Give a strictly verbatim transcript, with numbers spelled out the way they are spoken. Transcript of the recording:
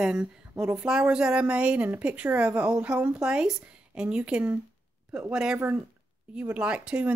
And little flowers that I made and a picture of an old home place, and you can put whatever you would like to in.